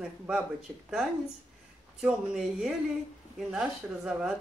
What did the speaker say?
Бабочек танец, темные ели и наш розоватый.